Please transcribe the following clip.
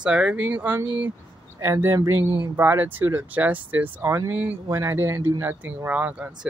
Serving on me and then bringing Beatitude of justice on me when I didn't do nothing wrong unto